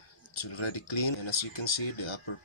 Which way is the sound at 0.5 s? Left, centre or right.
Left.